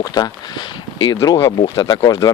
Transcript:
Бухта. І друга бухта також.